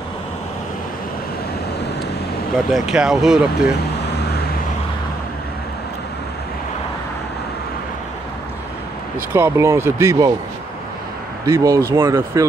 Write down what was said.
Got that cow hood up there. This car belongs to Debo. Debo is one of the